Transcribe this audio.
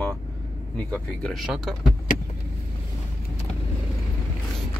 Nikakvih grešaka.